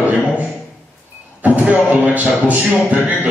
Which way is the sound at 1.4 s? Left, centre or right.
Right.